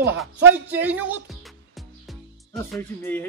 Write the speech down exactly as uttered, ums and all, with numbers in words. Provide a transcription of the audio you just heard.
سۄے ژےٚ نیوٗتھ۔ سُے چھُ مے۔